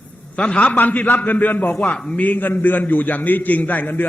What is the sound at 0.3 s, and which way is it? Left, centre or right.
A man's voice, centre.